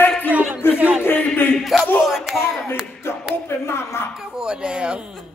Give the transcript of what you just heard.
Thank you, because you gave me full autonomy to open my mouth. Come on now.